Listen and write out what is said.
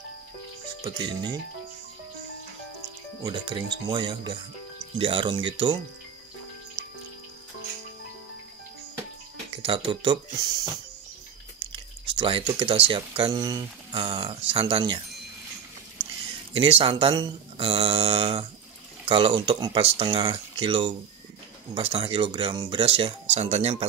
Seperti ini. Udah kering semua ya, udah diarun gitu. Kita tutup. Setelah itu kita siapkan santannya. Ini santan kalau untuk 4,5 kilogram beras ya, santannya empat.